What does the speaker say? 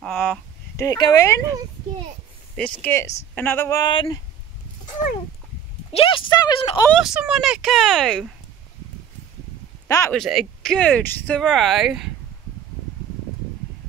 Ah, did it go in? Biscuits. Biscuits. Another one. Yes, that was an awesome one, Echo. That was a good throw.